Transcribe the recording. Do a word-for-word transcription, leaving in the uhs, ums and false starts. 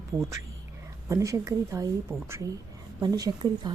போற்றி. பனசங்கரி தாயே போற்றி. பனசங்கரி.